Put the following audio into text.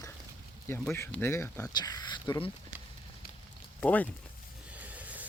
이 한번 보십시오. 네 개가 다 쫙 들어옵니다. 뽑아야 됩니다.